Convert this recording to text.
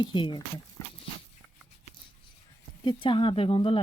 খেয়ে গেছে। কি চা হাতের গন্ধ লাগে।